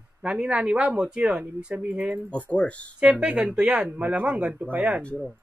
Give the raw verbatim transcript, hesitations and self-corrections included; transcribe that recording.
Nani nani wa mochiron. Ibig sabihin, Of course. siyempre ganito yan. Malamang ganito pa yan. Mochiron.